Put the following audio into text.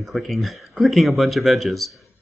Clicking a bunch of edges.